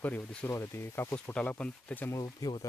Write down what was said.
होती सुरुवात होती, कापूस फुटाला पण त्याच्यामुळं हे होतं.